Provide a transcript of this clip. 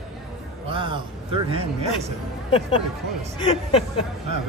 Wow, third hand nails it. That's pretty close. Wow.